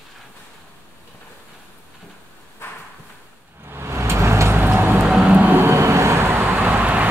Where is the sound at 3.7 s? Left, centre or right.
Right.